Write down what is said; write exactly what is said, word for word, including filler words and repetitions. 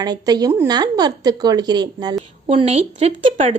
அனைத்தையும் நான் பார்த்துக் கொள்கிறேன். நல் உன்னை திருப்திப்படுத்த.